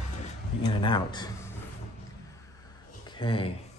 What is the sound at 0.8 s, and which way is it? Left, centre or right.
Speech, centre.